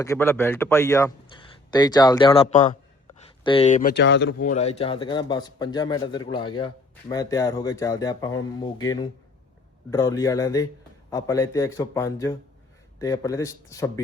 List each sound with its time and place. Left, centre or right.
0.0 s speech: centre; by 3.9 s left
3.9 s speech: left
4.4 s speech: left; by 14.0 s centre